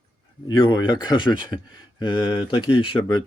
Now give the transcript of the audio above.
Його, як кажуть, такий, щоб.